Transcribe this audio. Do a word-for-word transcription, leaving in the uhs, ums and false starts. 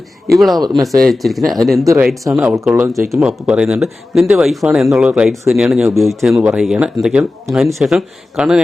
ഇവളാ മെസ്സേജ് അയച്ചിരിക്കുന്നത്, അതിന് എന്ത് റൈറ്റ്സ് ആണ് അവൾക്കുള്ളതെന്ന് ചോദിക്കുമ്പോൾ അപ്പു പറയുന്നുണ്ട്, നിന്റെ വൈഫാണ് എന്നുള്ള റൈറ്റ്സ് തന്നെയാണ് ഞാൻ ഉപയോഗിച്ചതെന്ന് പറയുകയാണ്. എന്തൊക്കെയാണ് അതിനുശേഷം കണ്ണൻ.